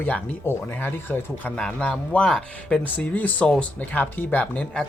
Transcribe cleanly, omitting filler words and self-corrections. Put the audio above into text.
อย่าง Nioh นะฮะที่เคยถูกขนานนามว่าเป็นซีรีส์ Souls นะครับที่แบบเน้น